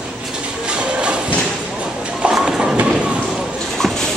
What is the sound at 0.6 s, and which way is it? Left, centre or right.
Train, right.